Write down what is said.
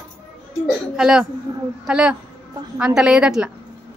Hello hello, అంత లేదట్లా.